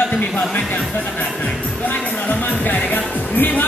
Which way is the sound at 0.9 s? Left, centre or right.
Left.